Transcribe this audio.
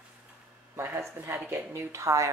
My husband had to get new tires.